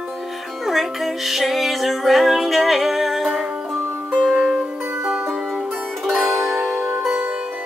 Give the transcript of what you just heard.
Ricochets around Gaia.